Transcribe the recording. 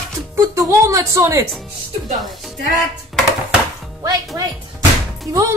To put the walnuts on it. Stupid dumbass. Dad! Wait, wait. Die walnuts.